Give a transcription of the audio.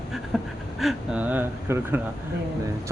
아, 그렇구나. 네. 네.